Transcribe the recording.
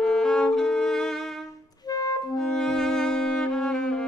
(no speech)